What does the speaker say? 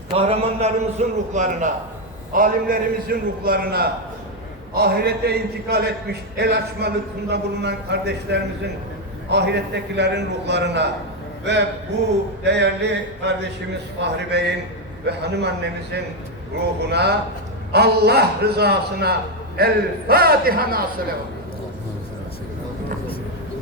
Kahramanlarımızın ruhlarına, alimlerimizin ruhlarına, ahirete intikal etmiş el açma lütfunda bulunan kardeşlerimizin ahirettekilerin ruhlarına ve bu değerli kardeşimiz Fahri Bey'in ve hanım annemizin ruhuna, Allah rızasına El Fatiha. Ma'as.